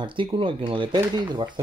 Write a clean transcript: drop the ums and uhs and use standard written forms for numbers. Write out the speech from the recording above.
Artículos, aquí uno de Pedri, del Barcelona.